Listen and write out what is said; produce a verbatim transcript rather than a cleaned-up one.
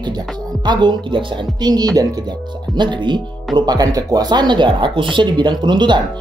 Kejaksaan Agung, Kejaksaan Tinggi, dan Kejaksaan Negeri merupakan kekuasaan negara khususnya di bidang penuntutan.